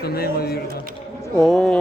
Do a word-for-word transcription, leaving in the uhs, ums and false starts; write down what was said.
Неймовірно. О.